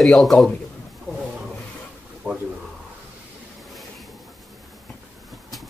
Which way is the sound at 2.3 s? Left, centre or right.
Right.